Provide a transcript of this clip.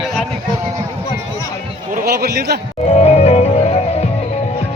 पोरं बरोबर लिहिता.